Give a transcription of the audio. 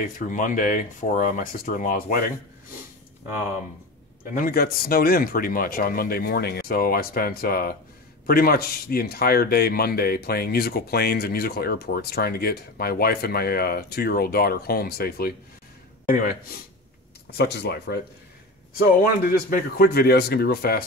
Through Monday for my sister-in-law's wedding. And then we got snowed in pretty much on Monday morning. So I spent pretty much the entire day Monday playing musical planes and musical airports, trying to get my wife and my 2-year-old daughter home safely. Anyway, such is life, right? So I wanted to just make a quick video. This is going to be real fast.